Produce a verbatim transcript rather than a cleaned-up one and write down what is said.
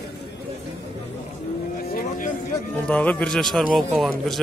Бул дагы бир жашар болуп калган, бир.